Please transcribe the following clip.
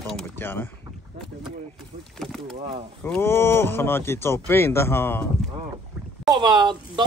Tông bật cha nữa. Ô, nó chỉ做病的哈。